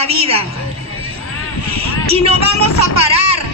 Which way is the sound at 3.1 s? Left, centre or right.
Centre.